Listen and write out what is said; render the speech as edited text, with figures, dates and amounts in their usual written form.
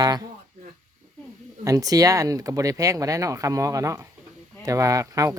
อันเสียอันก็บ่ได้แพงบ่ได้เนาะค่าหมอก็เนาะ แต่ว่าเฮา